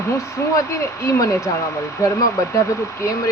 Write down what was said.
હું શું હતી ને એ મને જાણવા મળ્યું. ઘરમાં બધા ભેગું કેમ.